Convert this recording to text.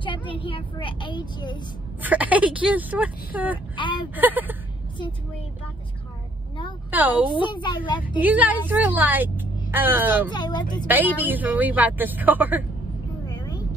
Trapped in here for ages. For ages? What the? Forever. Since we bought this car. No. No. Since I left this You guys were like, since I left this babies when we bought this car. Really?